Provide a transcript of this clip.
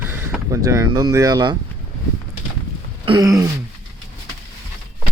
కొంచెం ఎండ ఉంది అలా.